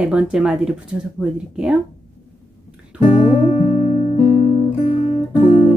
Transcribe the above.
네 번째 마디를 붙여서 보여드릴게요. 도, 도.